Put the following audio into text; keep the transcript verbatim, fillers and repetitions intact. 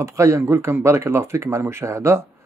بقى نقول لكم بارك الله فيكم على المشاهدة.